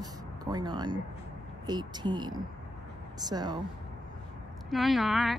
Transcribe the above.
Going on 18. So. No, I'm not.